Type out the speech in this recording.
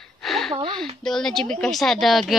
Dool na jud mi karsada.